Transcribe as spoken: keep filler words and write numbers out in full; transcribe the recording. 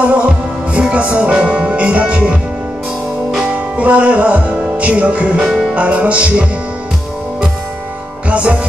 の深さを抱き、我は清く荒まし風。